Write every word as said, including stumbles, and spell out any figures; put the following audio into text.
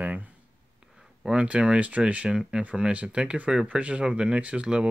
Warranty and registration information. Thank you for your purchase of the Nexus Level.